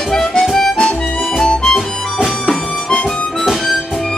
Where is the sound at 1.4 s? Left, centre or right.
Centre.